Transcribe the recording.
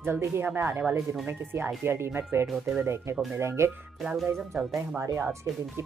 जल्दी ही हमें आने वाले दिनों में किसी आईपीएल टीम में ट्रेड होते हुए देखने को मिलेंगे। फिलहाल गाइस हम चलते हैं हमारे आज के दिन की।